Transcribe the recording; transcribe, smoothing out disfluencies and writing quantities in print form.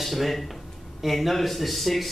Testament, and notice the sixth.